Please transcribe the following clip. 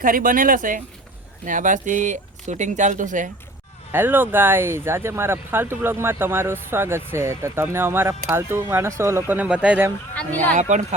ખરી બનેલો છે ને આ બાજુથી શૂટિંગ ચાલતું છે. હેલો ગાઈઝ, આજે મારા ફાલતુ બ્લોગમાં તમારું સ્વાગત છે. તો તમને અમારા ફાલતુ માણસો લોકોને બતાવી દેમ. અને આ પણ.